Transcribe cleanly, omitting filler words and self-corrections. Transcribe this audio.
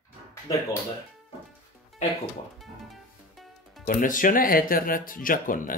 Decoder. Ecco qua. Connessione Ethernet già connessa.